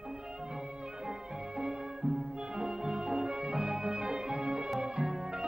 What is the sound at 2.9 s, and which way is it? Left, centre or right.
Music, right.